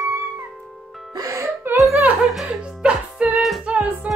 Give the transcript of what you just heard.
Šta se dešava s